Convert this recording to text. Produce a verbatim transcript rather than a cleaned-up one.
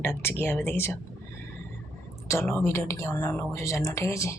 ডাকছে কীভাবে দেখেছো? চলো, ভিডিওটি কেমন লাগলো অবশ্যই জানো, ঠিক আছে?